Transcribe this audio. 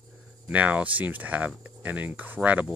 now seems to have an incredible